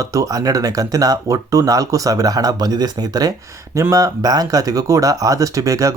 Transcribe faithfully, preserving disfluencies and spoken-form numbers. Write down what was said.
ಮತ್ತು ಹನ್ನೆರಡನೇ ಕಂತಿನ ಒಟ್ಟು ನಾಲ್ಕು ಸಾವಿರ ಹಣ ಬಂದಿದೆ ಸ್ನೇಹಿತರೆ. ನಿಮ್ಮ ಬ್ಯಾಂಕ್ ಖಾತೆಗೂ ಕೂಡ ಆದಷ್ಟು ಬೇಗ.